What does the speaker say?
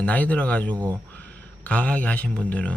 나이 들어가지고 과하게 하신 분들은.